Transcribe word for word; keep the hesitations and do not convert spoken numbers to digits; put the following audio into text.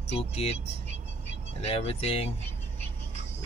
Toolkit and everything.